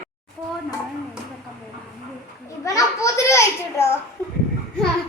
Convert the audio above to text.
അപ്പോൾ നമ്മൾ നോമ്പ് തുറക്കാൻ പോകും. ഇവനപ്പോത്തിന് കഴിച്ചിട്ടോ.